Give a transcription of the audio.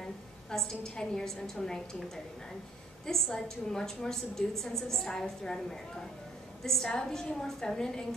Lasting 10 years until 1939. This led to a much more subdued sense of style throughout America. The style became more feminine and